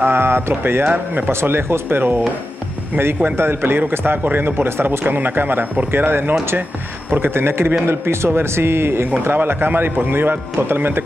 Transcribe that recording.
A atropellar, me pasó lejos, pero me di cuenta del peligro que estaba corriendo por estar buscando una cámara, porque era de noche, porque tenía que ir viendo el piso a ver si encontraba la cámara y pues no iba totalmente.